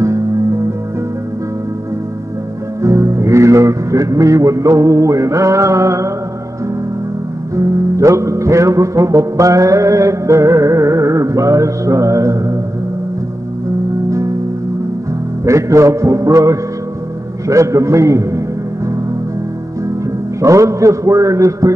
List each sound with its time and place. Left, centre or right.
2.8 s speech: right
7.5 s music: right
15.4 s music: right
20.3 s music: right